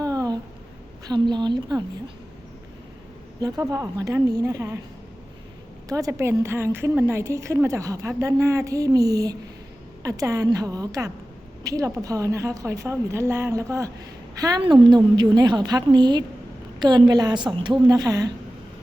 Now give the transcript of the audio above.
ความร้อนหรือเปล่าเนี่ย แล้วก็พอออกมาด้านนี้นะคะ ก็จะเป็นทางขึ้นบันไดที่ขึ้นมาจากหอพักด้านหน้าที่มี อาจารย์หอกับพี่รปภนะคะ คอยเฝ้าอยู่ด้านล่าง แล้วก็ห้ามหนุ่มๆอยู่ในหอพักนี้เกินเวลา2 ทุ่มนะคะ